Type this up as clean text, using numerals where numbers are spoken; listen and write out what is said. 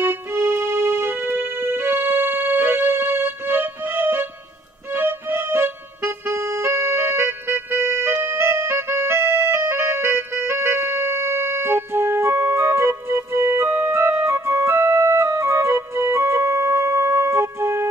(no speech)